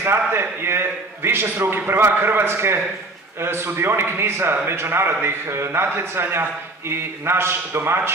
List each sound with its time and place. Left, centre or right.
0.0 s a man's voice: right